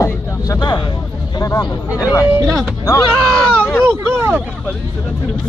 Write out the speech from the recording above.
Ya está. Ya está grabando. Mirá. No. ¡No! ¡Lujo!